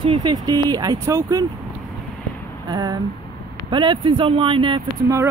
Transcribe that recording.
250 a token. But everything's online there for tomorrow.